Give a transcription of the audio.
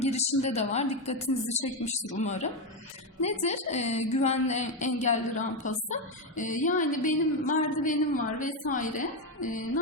Girişinde de var. Dikkatinizi çekmiştir umarım. Nedir? Güvenli engelli rampası. Yani benim merdivenim var vesaire. Ne